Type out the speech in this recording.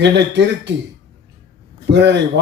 என்னை திருத்தி பிறரை.